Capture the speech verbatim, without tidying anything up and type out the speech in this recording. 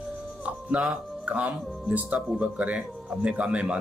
अपना काम निष्ठापूर्वक करें, अपने काम में ईमान।